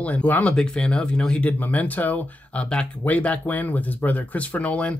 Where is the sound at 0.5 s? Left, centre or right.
Centre.